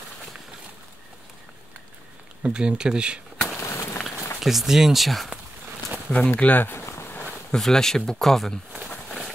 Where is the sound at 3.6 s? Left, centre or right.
Left.